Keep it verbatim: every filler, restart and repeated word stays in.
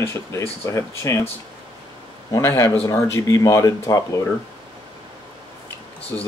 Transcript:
Finish it today since I had the chance. One I have is an R G B modded top loader. This is